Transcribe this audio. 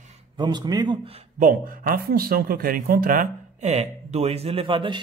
Vamos comigo? Bom, a função que eu quero encontrar é 2 elevado a x.